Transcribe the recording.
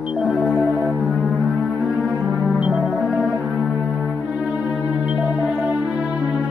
(no speech)